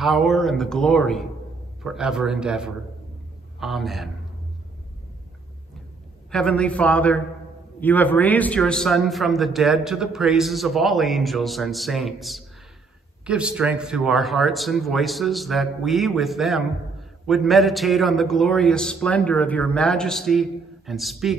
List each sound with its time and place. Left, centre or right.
0.0 s a man's voice: centre
6.3 s a man's voice: centre